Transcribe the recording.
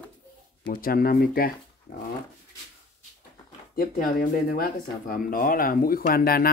150k. Đó. Tiếp theo thì em lên cho bác cái sản phẩm đó là mũi khoan đa năng.